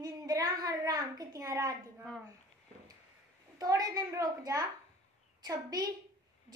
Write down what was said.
नींदरां हराम कीतियां रात दियां। हां। थोड़े दिन रुक जा, 26।